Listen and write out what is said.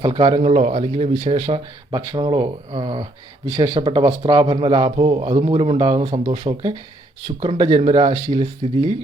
സൽക്കാരങ്ങളിലോ അല്ലെങ്കിൽ വിശേഷ ഭക്ഷണങ്ങളോ വിശേഷപ്പെട്ട വസ്ത്രാഭരണ ലാഭമോ അതുമൂലമുണ്ടാകുന്ന സന്തോഷമൊക്കെ ശുക്രന്റെ ജന്മരാശിയിലെ സ്ഥിതിയിൽ.